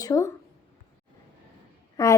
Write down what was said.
છો. આ.